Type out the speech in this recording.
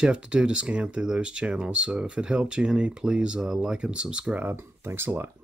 You have to do to scan through those channels. So if it helped you any, please like and subscribe. Thanks a lot.